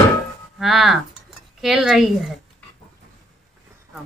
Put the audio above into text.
हाँ, खेल रही है।